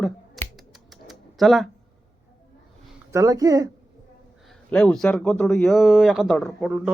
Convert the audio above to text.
चला चला की, लय हुशार कोथरूड. य एका धड.